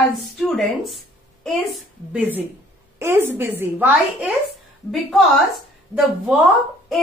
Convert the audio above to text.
Students is busy. Is busy. Why is? Because the verb